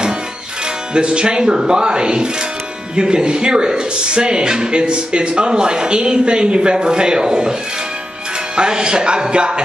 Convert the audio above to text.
This chambered body, you can hear it sing. It's unlike anything you've ever held. I have to say, I've got to